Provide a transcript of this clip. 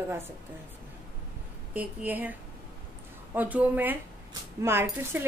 लगा सकते हैं इसमें। एक ये है, और जो मैं मार्केट से।